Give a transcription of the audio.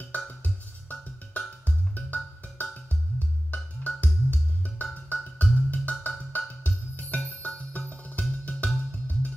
(no speech)